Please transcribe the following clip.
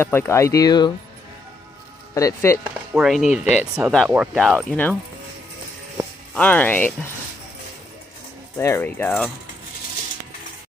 Like I do, but it fit where I needed it, so that worked out, you know? All right. There we go.